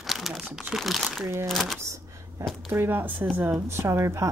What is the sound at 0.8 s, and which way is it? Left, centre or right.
Speech, centre.